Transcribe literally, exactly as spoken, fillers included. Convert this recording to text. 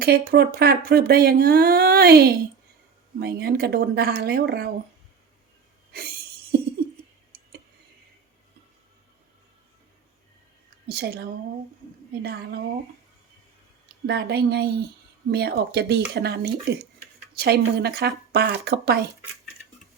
เค้กพรวดพลาดพรึบได้ยังไง ไม่งั้นก็โดนด่าแล้วเรา ไม่ใช่แล้ว ไม่ด่าแล้ว ด่าได้ไง เมียออกจะดีขนาดนี้ ใช้มือนะคะ ปาดเข้าไป